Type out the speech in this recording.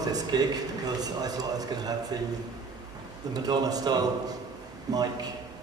This gig because I thought I was going to have the Madonna style mic.